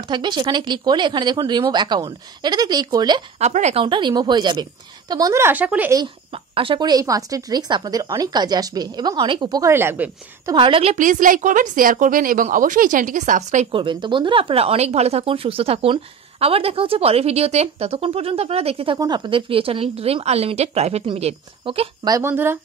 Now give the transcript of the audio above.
থাকবে, সেখানে ক্লিক করলে এখানে দেখুন রিমুভ অ্যাকাউন্ট, এটাতে ক্লিক করলে আপনার অ্যাকাউন্টটা রিমুভ হয়ে যাবে। তো বন্ধুরা, আশা করি এই 5টি ট্রিক্স আপনাদের অনেক কাজে আসবে এবং অনেক উপকারে লাগবে। তো ভালো লাগলে প্লিজ লাইক করবেন, শেয়ার করবেন এবং অবশ্যই এই চ্যানেলটিকে সাবস্ক্রাইব করবেন। তো বন্ধুরা, আপনারা অনেক ভালো থাকুন, সুস্থ থাকুন। আবার দেখা হচ্ছে পরের ভিডিওতে। ততক্ষণ পর্যন্ত আপনারা দেখতে থাকুন আপনাদের প্রিয় channel Dream Unlimited Private Limited. Okay, bye বন্ধুরা।